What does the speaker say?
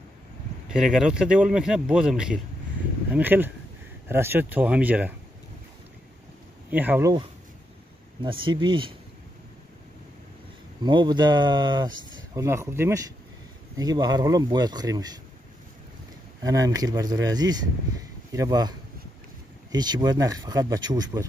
Перегородка девол мекунад, боз ҳамин хел. Ҳамин хел расчёт то ҳамиҷара. Ин ҳавло насиби мо будааст. Ҳол нахӯрдемаш, неки ба ҳар ҳолам бояд бихӯремаш. Ана ҳамин хел, бардори азиз, ира ба ҳечи бояд нахӯрд, фақат ба чӯбш бояд.